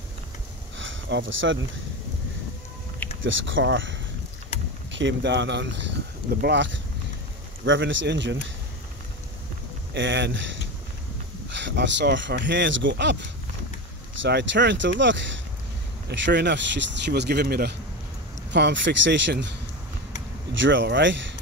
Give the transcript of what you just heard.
All of a sudden, this car came down on the block, revving its engine, and I saw her hands go up. So I turned to look, and sure enough, she was giving me the palm fixation drill, right?